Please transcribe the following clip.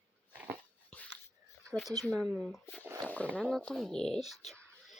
Давайте візьмемо. Так, румяна там есть.